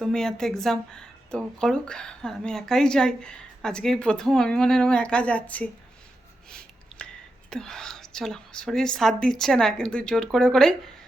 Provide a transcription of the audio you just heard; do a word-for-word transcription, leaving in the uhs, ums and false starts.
তো মেয়াতে এক্সাম তো করুক, আর আমি একাই যাই। আজকেই প্রথম আমি মনে হয় একা যাচ্ছি। তো চলো, শরীর সাথ দিচ্ছে না, কিন্তু জোর করে করে।